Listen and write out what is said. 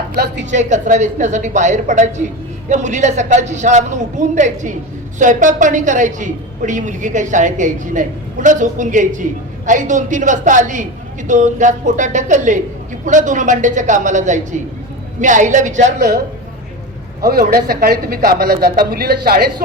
8लाच तिची आई कचरा वेचण्यासाठी बाहेर पडायची. या मुलीला सकाळची शाळा म्हणून उठवून द्यायची, स्वयंपाक पाणी करायची, पण ही मुलगी काही शाळेत यायची नाही, पुन्हा झोपून घ्यायची. आई 2-3 वाजता आली की दोन घास पोटात ढकलले की पुन्हा दोन भांड्याच्या कामाला जायची. मी आईला विचारलं, अहो एवढ्या सकाळी तुम्ही कामाला जाता, मुलीला शाळेत